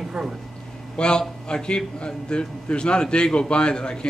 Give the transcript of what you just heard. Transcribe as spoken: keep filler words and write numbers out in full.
Improve it. Well, I keep, uh, there, there's not a day go by that I can't.